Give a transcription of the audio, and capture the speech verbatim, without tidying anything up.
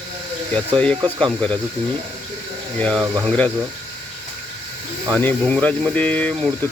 याचं एकच काम करायचं तुम्ही या घांगऱ्याचं आणि भुंगराजमध्ये मोडतं.